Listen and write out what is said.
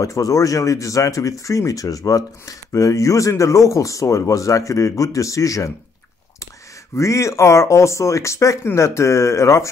It was originally designed to be 3 meters, but using the local soil was actually a good decision. We are also expecting that the eruption